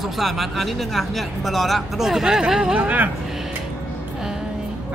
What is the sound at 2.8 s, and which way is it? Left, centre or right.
Speech, right.